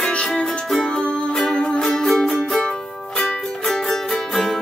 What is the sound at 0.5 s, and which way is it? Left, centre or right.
Music, centre.